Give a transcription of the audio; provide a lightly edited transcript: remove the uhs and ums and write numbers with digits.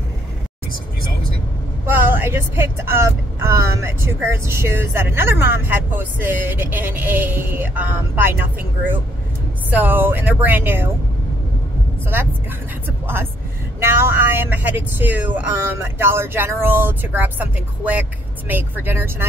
He's always going. Well, I just picked up two pairs of shoes that another mom had posted in a Buy Nothing group. So, and they're brand new. So that's a plus. Now I am headed to Dollar General to grab something quick to make for dinner tonight.